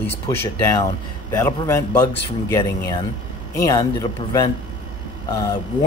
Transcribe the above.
Least push it down. That'll prevent bugs from getting in, and it'll prevent warm.